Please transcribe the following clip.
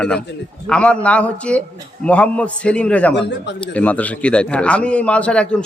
নাম? আমার নাম হচ্ছে মোহাম্মদ সেলিম রেজা মন্ডল। এই মাদ্রাসা কি দায়িত্ব রয়েছে? হ্যাঁ, আমি এই মাদ্রাসার একজন।